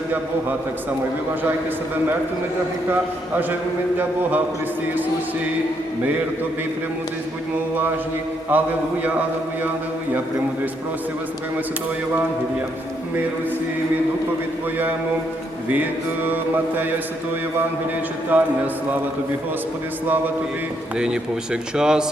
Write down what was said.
для Бога, так само і ви вважайте себе мертвими для гріха, а живими для Бога в Христі Ісусі. Мир тобі, премудрість, будьмо уважні. Алілуя, алілуя, алілуя. Премудрість, прості, вислухаймо Святого Євангелія. Мир усім. І духові твоєму. Від Матея Святого Євангелія читання. Слава тобі, Господи, слава тобі. Нині повсякчас.